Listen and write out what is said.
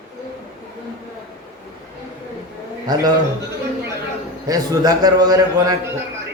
Hello, हे सुधाकर वगैरे कोणा?